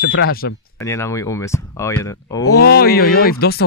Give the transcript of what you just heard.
Przepraszam. A nie na mój umysł. O, jeden. Oj, oj, oj, dostał.